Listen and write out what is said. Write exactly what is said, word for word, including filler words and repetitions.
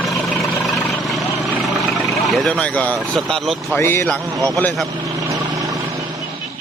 เดี๋ยวเจ้าหน่อยก็สตาร์ทรถถอยหลังออกมาเลยครับ